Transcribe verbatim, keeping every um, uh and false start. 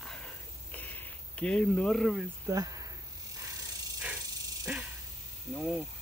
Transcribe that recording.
Qué enorme está. No.